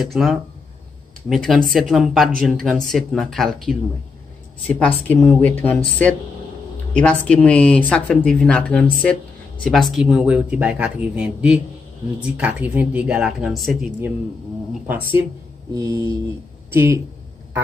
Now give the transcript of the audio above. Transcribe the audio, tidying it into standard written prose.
Lan, men 37 lan m pa t jwenn 37 nan kalkil mwen. Se paske mwen wè 37, e paske mwen, sa k fè m te vin a 37, se paske mwen wè yo te bay 82, m di 82 egal a 37, ebyen m panse e te.